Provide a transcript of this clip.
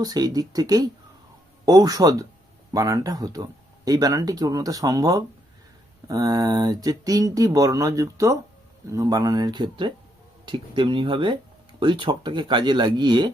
সেই দিক থেকেই ঔষধ বানানটা হতো। এই বানানটি কেবলমাত্র সম্ভব যে তিনটি বর্ণযুক্ত বানানের ক্ষেত্রে। ঠিক তেমনিভাবে ওই ছকটাকে কাজে লাগিয়ে।